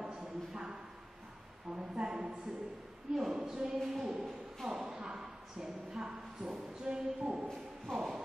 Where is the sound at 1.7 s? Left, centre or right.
Right.